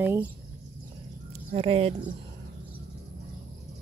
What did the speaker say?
Red.